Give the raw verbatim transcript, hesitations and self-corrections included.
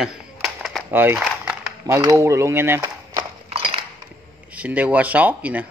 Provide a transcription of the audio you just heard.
Rồi Magu rồi luôn nha anh em. Shindaiwa sót gì nè.